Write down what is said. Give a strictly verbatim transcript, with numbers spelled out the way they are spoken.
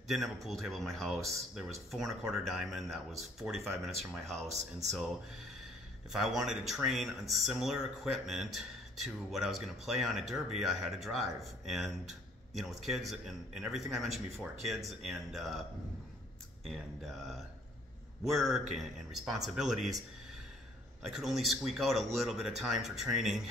Didn't have a pool table in my house. There was a four and a quarter diamond that was forty-five minutes from my house. And so if I wanted to train on similar equipment to what I was gonna play on at Derby, I had to drive. And, you know, with kids and, and everything I mentioned before, kids and, uh, and, uh, work and, and responsibilities, I could only squeak out a little bit of time for training.